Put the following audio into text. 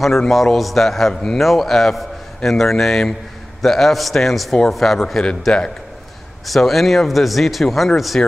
Models that have no F in their name, the F stands for fabricated deck. So any of the Z200 series.